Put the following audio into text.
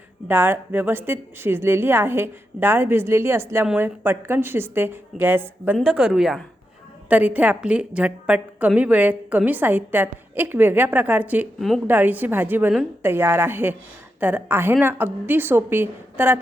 डाळ व्यवस्थित शिजलेली आहे. डाळ भिजलेली असल्यामुळे पटकन शिजते. गॅस बंद करूया. तर इथे आपली झटपट कमी वेळेत कमी साहित्यात एक वेगळ्या प्रकारची मूग डाळीची भाजी बनवून तयार आहे. तर आहे ना अगदी सोपी. तर आता.